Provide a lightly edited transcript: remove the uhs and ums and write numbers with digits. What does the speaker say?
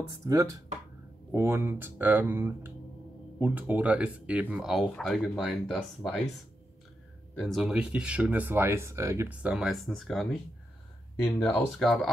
Wird und oder ist eben auch allgemein das Weiß. Denn so ein richtig schönes Weiß gibt es da meistens gar nicht. In der Ausgabe